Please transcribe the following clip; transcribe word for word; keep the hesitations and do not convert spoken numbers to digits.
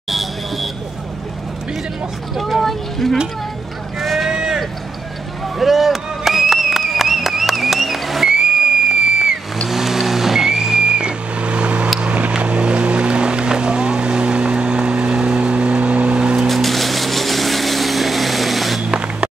Běží ten most. Mhm. Jedem!